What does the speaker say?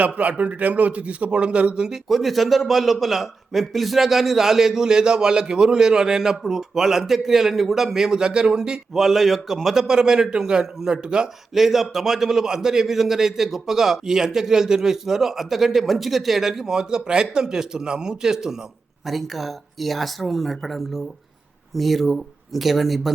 అప్పుడు అటువంటి టైంలో వచ్చి తీసుకుపోవడం జరుగుతుంది. కొన్ని సందర్భాల లోపల మేము పిలిచినా కానీ రాలేదు, లేదా వాళ్ళకి ఎవరూ లేరు అని అన్నప్పుడు వాళ్ళ అంత్యక్రియలన్నీ కూడా మేము దగ్గర ఉండి వాళ్ళ యొక్క మతపరమైనట్టుగా ఉన్నట్టుగా, లేదా సమాజంలో అందరూ ఏ విధంగానైతే గొప్పగా ఈ అంత్యక్రియలు నిర్వహిస్తున్నారో అంతకంటే మంచిగా చేయడానికి మా వంతుగా ప్రయత్నం చేస్తున్నాము. మరి ఇంకా ఈ ఆశ్రమం నడపడంలో మీరు ఇంకేమైనా ఇబ్బందులు?